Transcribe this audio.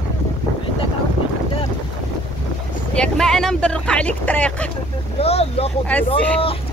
ياك ما أنا مدرقه عليك الطريق. لا لا خوتي.